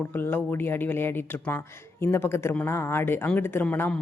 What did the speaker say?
ஃபுல்லாக ஓடி ஆடி விளையாடிட்டு இருப்பான். இந்த பக்கம் திரும்பினா ஆடு, அங்கிட்டு திரும்பினா.